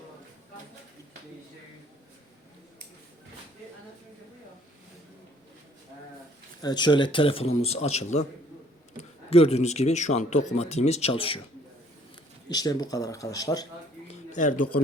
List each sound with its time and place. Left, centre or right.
6.6 s speech: centre
9.3 s speech: left
12.5 s speech: centre
14.3 s speech: left